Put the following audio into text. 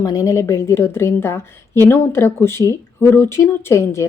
ಮನೆಯಲ್ಲೇ ಬೆಳೆದಿರೋದ್ರಿಂದ ಏನೋ ಒಂಥರ ಖುಷಿ, ರುಚಿನೂ ಚೇಂಜ್.